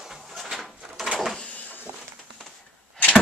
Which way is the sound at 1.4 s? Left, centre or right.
Left.